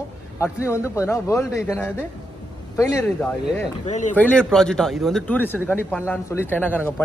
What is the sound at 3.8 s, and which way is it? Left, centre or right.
Speech, left.